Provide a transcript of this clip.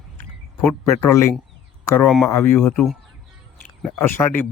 ફૂટ patrolling કરવામાં આવ્યું હતું અને અષાઢી.